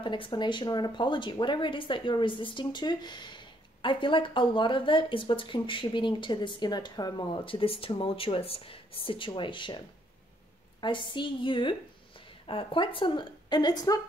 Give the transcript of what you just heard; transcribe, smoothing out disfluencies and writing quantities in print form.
An explanation or an apology, whatever it is that you're resisting to, I feel like a lot of it is what's contributing to this inner turmoil, to this tumultuous situation. I see you quite some, and it's not